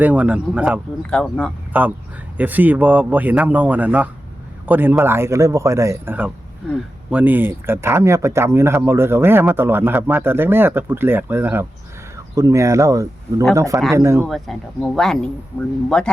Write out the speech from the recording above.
เรื่องวันนั้นนะครับ 609เนาะ ครับ FC บ่เห็นน้ำน้องวันนั้นเนาะคนเห็นว่าหลายก็เลยบ่ค่อยได้นะครับ วันนี้ก็ถามแม่ประจำอยู่นะครับ มาเลยก็แวะมาตลอดนะครับ มาแต่แรกๆแต่พุดแรกเลยนะครับ คุณแม่เราโดนต้องฝันเท่อนึง ว่าซั่นดอกเมื่อวานนี้มันบ่ทัน